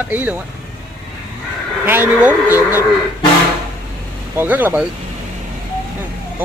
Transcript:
Ý luôn á. 24 triệu nha. Còn rất là bự.